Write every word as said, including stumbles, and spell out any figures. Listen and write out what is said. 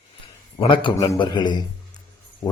வணக்கம் நண்பர்களே.